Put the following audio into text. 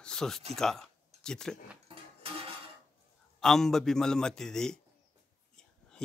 सरस्वती का चित्र। अम्ब विमल मति दे।